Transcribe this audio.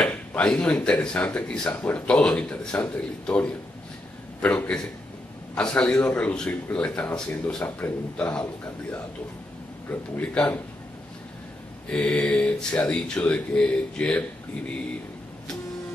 Ahí lo interesante quizás, bueno, todo es interesante en la historia, pero que ha salido a relucir porque le están haciendo esas preguntas a los candidatos republicanos. Se ha dicho de que Jeb y